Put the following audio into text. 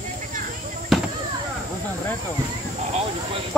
Puso un reto.